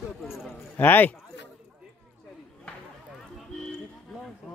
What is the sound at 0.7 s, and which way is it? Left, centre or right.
Speech, left.